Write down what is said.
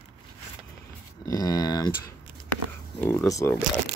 And, ooh, this little guy.